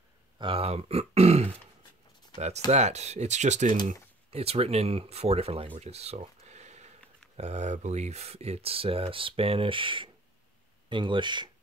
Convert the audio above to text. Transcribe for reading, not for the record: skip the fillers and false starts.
That's that. It's written in 4 different languages. So I believe it's Spanish, English,